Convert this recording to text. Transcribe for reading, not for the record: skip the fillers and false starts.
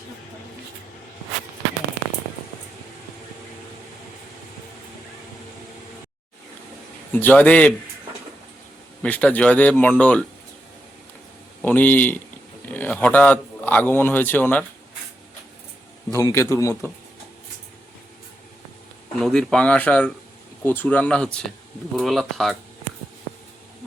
Joydeb, mister Joydeb মণ্ডল, উনি হঠাৎ আগমন হয়েছে ওনার, ধূমকেতুর মতো। নদীর পাঙাশ আর কচু রান্না হচ্ছে দুপুরবেলা, থাক।